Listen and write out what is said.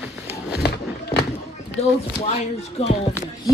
Those wires go over here.